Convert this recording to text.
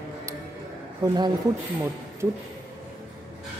Hơn 20 phút một chút.